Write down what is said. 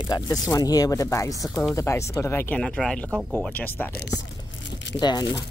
I got this one here with the bicycle that I cannot ride. Look how gorgeous that is. Then